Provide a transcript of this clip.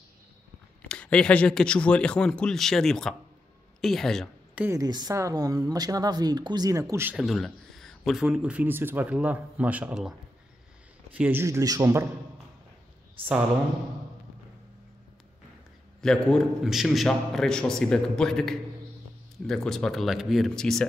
اي حاجة كتشوفوها الاخوان كل شيء غادي يبقى، اي حاجة، télé، salon، machine à laver، الكوزينة، كلشي الحمد لله. وال finition تبارك الله ما شاء الله. فيها جوج les chambres، salon، la cour مشمشه، ال rez-de-chaussée باك بوحدك، la cour تبارك الله كبير بتيسع.